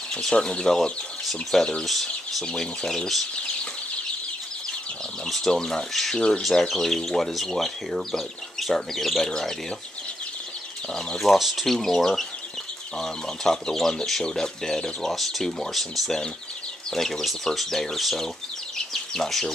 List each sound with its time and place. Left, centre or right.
0.2 s speech: centre
2.4 s speech: centre
5.2 s a sound: centre
5.6 s speech: centre
6.7 s speech: centre
11.1 s speech: centre
11.6 s speech: centre